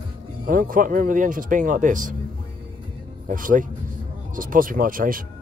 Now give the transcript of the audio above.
I don't quite remember the entrance being like this, actually. So it's possibly might change.